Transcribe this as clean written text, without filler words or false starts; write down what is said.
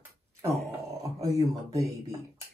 Oh, are you my baby?